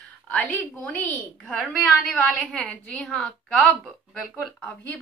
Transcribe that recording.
अली गोनी घर में आने वाले हैं। जी हाँ, कब? बिल्कुल अभी।